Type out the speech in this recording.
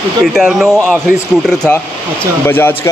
इटर्नो आखिरी स्कूटर था। अच्छा। बजाज का।